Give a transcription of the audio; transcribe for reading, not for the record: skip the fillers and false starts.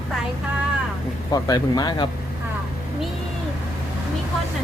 ไตค่ะ ฟอกไตพึ่งมาครับ ค่ะ มีคนน่ะ